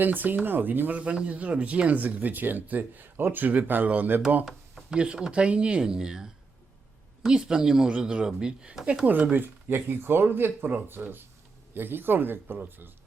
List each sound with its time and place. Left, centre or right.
0.0 s speech: right
4.9 s speech: centre
9.0 s speech: right